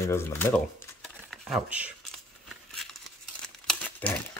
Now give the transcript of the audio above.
Those in the middle. Ouch. Dang.